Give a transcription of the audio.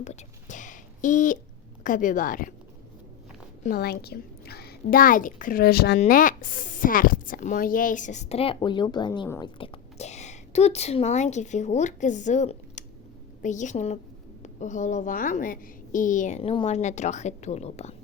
І капібари маленькі. Далі "Крижане серце", моєї сестри улюблений мультик. Тут маленькі фігурки з їхніми головами і, ну, можна трохи тулуба.